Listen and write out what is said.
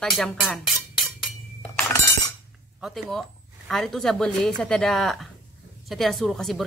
Tajam kan? Kau tengok, hari tu saya beli, saya tiada suruh kasih